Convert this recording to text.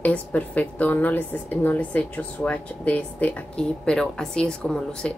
Es perfecto, no les he hecho swatch de este aquí, pero así es como luce.